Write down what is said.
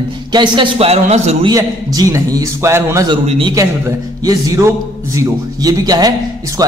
क्या इसका स्क्वायर होना जरूरी है? जी नहीं, स्क्वायर होना जरूरी नहीं। कैसे होता है ये 0 0, ये भी क्या है, स्क्वायर।